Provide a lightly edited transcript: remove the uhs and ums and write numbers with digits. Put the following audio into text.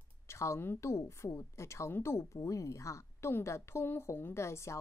程度补语哈，冻得通红的小。